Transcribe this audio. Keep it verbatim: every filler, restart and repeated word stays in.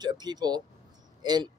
Of people, and